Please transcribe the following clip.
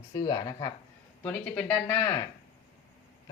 เสื้อนะครับ ตัวนี้จะเป็นด้านหน้า